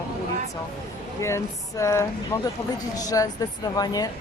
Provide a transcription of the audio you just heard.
ulicą. Więc mogę powiedzieć, że zdecydowanie